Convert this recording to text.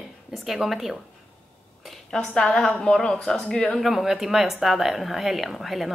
Nu ska jag gå med Theo. Jag har städat här på morgonen också. Alltså gud, jag undrar hur många timmar jag städar den här helgen. Och helgen.